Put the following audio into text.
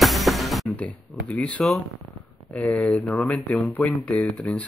Utilizo normalmente un puente de